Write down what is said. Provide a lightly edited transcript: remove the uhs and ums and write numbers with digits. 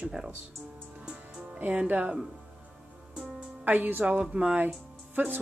Pedals. And I use all of my foot